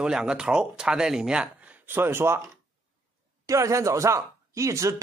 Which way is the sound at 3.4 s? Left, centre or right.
Right.